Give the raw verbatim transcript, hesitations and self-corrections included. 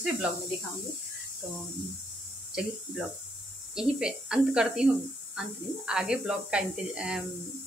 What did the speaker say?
दूसरे ब्लॉग में दिखाऊंगी। तो चलिए ब्लॉग यहीं पे अंत करती हूँ, अंत नहीं, आगे ब्लॉग का इंतजार।